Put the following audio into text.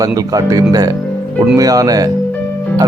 காட்டுகின்ற உண்மையான.